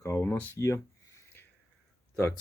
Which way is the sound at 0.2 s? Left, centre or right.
Left.